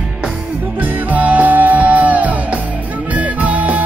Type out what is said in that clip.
Vivo, vivo.